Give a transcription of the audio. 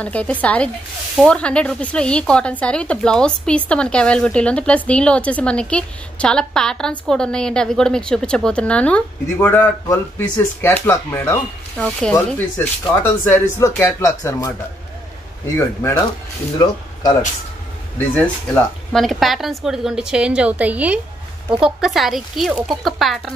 మనకైతే శారీ 400 రూపీస్లో ఈ cotton sari with blouse పీస్తో మనకి అవైలబిలిటీలో ఉంది. ప్లస్ దీనిలో వచ్చేసి మనకి చాలా ప్యాటర్న్స్ కూడా ఉన్నాయండి, అవి కూడా మీకు చూపించబోతున్నాను. ఇది కూడా 12 pieces catalogue madam. Okay. 12 pieces cotton saris లో క్యాట్లాగ్స్ అన్నమాట. ఇదిగోండి మేడం, ఇందులో కలర్స్, డిజైన్స్ ఇలా. మనకి ప్యాటర్న్స్ కూడా ఇదిగోండి చేంజ్ అవుతాయి. ఒక్కొక్క శారీకి ఒక్కొక్క ప్యాటర్న్.